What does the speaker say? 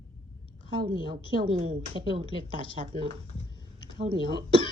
ข้าวเหนียวเขี้ยวงูจะเป็นเล็กตาชัดเนาะข้าวเหนียว